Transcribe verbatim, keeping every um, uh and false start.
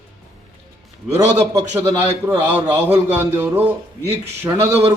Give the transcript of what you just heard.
ವಿರೋಧ ಪಕ್ಷದ ನಾಯಕರು ರಾ- ರಾಹುಲ್ ಗಾಂಧಿ ಅವರು ಈ ಕ್ಷಣದವರೆಗೂ.